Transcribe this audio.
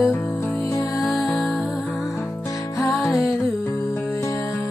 Hallelujah.